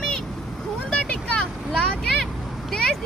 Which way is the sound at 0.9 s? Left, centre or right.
Left.